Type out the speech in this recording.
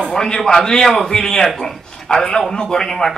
குறைஞ்சிருக்கும், அதுலேயே அவள் ஃபீலிங்காக இருக்கும். அதெல்லாம் ஒன்றும் குறைக்க மாட்டான்.